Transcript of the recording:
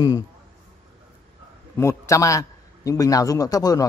100A. Nhưng bình nào dung lượng thấp hơn hoặc